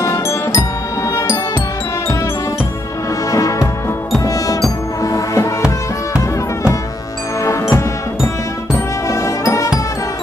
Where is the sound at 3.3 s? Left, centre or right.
Left.